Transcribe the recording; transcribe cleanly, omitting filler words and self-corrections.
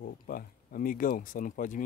Opa, amigão, só não pode me